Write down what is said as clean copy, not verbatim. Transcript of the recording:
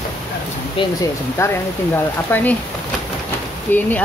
Samping sih sebentar, yang ini tinggal apa ini? Ini.